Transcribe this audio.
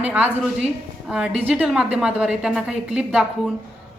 आणि आज रोजी डिजिटल माध्यमाद्वारे त्यांना काही क्लिप दाखवून.